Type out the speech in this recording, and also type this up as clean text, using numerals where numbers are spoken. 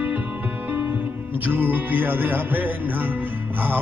Lluvia de avena.